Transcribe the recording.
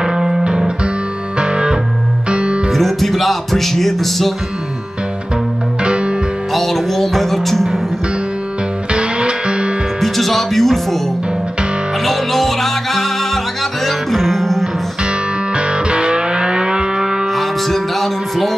You know, people, I appreciate the sun, all the warm weather too. The beaches are beautiful. I know, Lord, I got them blues. I'm sitting down in Florida.